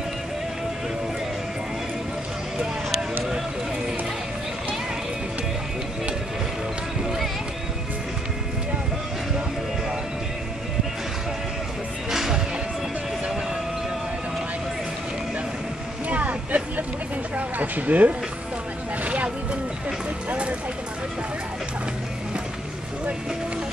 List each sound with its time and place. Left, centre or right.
12.1 s music: centre
16.1 s vehicle: right
17.4 s a sound: right